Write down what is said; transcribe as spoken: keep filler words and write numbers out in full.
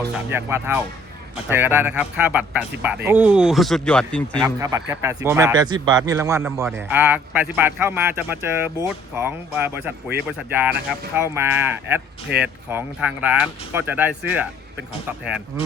สามแยกว่าเท่า มาเจอกันได้นะครับ ค่าบัตร แปดสิบ บาทเอง โอ้สุดยอดจริง นะครับค่าบัตรแค่ แปดสิบ ๆบ่แม่น บาท แปดสิบบาทมีรางวัลนำบ่เนี่ย อ่าแปดสิบ บาทเข้ามาจะมาเจอบูธของอ่าบริษัทปุ๋ยบริษัทยานะครับ เข้ามา add เพจของทางร้านก็จะได้เสื้อเป็นของตอบแทน